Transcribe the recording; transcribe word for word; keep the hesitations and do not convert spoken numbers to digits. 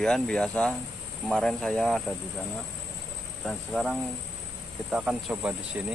Biasa kemarin saya ada di sana dan sekarang kita akan coba di sini.